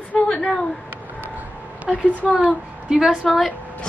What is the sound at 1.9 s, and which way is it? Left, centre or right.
Speech, right.